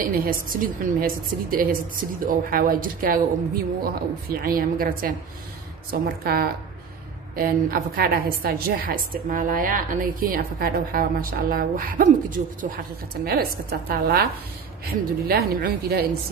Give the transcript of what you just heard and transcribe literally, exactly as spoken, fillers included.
Inay haysato saliid xun ma haysato. Saliidda ay haysato saliid oo waxaa waa jirkaaga oo muhiim u ah oo u fiican yahay, ma garateen? Soo markaa avocado haystaa, jeexa isticmaalaya. Anaga Kenya avocado waxaa, maasha Allah, waxba ma ka joogto xaqiiqatan, meelo iska taataalaa. Alxamdulilah, nimcooyinka Ilaah.